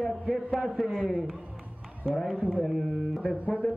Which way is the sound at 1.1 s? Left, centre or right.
Right.